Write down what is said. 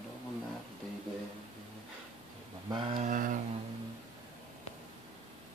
Don't matter, baby. You are mine.